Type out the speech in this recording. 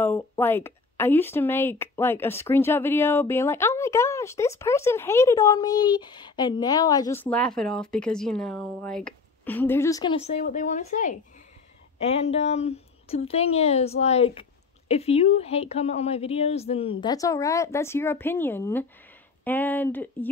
Like, I used to make, like, a screenshot video being like, oh my gosh, this person hated on me. And now I just laugh it off because, you know, like, they're just gonna say what they want to say. And, so the thing is, like, if you hate comment on my videos, then that's alright. That's your opinion. And you